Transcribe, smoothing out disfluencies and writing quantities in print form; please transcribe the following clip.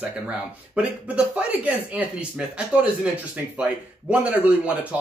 Second round. But the fight against Anthony Smith, I thought is an interesting fight, one that I really want to talk